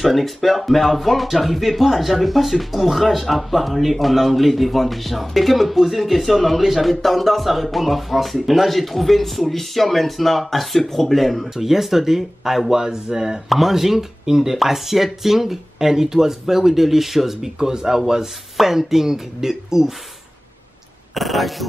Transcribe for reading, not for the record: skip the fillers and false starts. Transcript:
Suis un expert, mais avant, j'arrivais pas, j'avais pas ce courage à parler en anglais devant des gens. Quelqu'un me posait une question en anglais, j'avais tendance à répondre en français. Maintenant, j'ai trouvé une solution maintenant à ce problème. So yesterday, I was manging in the assiette thing and it was very delicious because I was fainting de ouf.